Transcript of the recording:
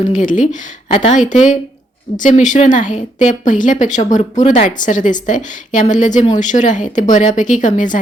घेतली. आता इथे जे मिश्रण आहे ते पहिल्यापेक्षा भरपूर दाटसर दिसतंय. यामधलं जे मॉइश्चर आहे ते बऱ्यापैकी कमी झालं.